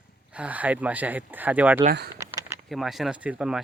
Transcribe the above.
हा, आहेत मासे आहेत. आधी वाटला की मासे नसतील, पण मासे.